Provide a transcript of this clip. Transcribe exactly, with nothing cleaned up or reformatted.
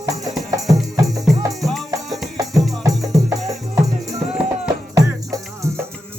भेटायाला मन.